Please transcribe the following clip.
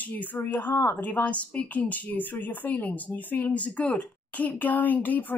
To you through your heart, the divine speaking to you through your feelings, and your feelings are good. Keep going deeper.